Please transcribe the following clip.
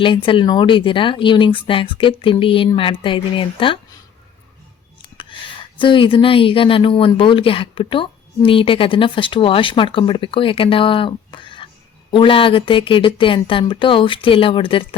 ಹೆಡ್ಲೈನ್ಸಲ್ಲಿ ನೋಡಿದ್ದೀರಾ ಈವ್ನಿಂಗ್ ಸ್ನ್ಯಾಕ್ಸ್ಗೆ ತಿಂಡಿ ಏನು ಮಾಡ್ತಾಯಿದ್ದೀನಿ ಅಂತ. ಸೊ ಇದನ್ನು ಈಗ ನಾನು ಒಂದು ಬೌಲ್ಗೆ ಹಾಕ್ಬಿಟ್ಟು ನೀಟಾಗಿ ಅದನ್ನು ಫಸ್ಟು ವಾಶ್ ಮಾಡ್ಕೊಂಬಿಡ್ಬೇಕು. ಯಾಕಂದರೆ ಹುಳ ಆಗುತ್ತೆ, ಕೆಡುತ್ತೆ ಅಂತ ಅಂದ್ಬಿಟ್ಟು ಔಷಧಿ ಎಲ್ಲ ಹೊಡೆದಿರ್ತಾರೆ.